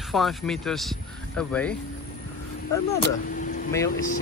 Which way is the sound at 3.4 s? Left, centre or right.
Left.